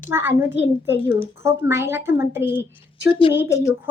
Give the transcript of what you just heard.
ว่าอนุทินจะอยู่ครบไหมรัฐมนตรีชุดนี้จะอยู่ครบ